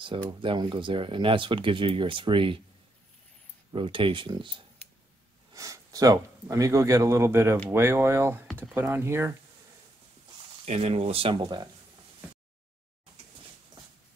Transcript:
So that one goes there, and that's what gives you your three rotations. So let me go get a little bit of way oil to put on here, and then we'll assemble that.